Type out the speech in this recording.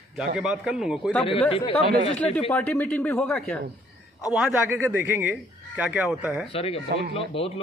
जाके बात कर लूंगा, कोई दिक्कत नहीं। तब legislative party meeting भी होगा क्या? अब वहाँ जाके के देखेंगे क्या क्या होता है। ಸರ್, ಈಗ बहुत लोग।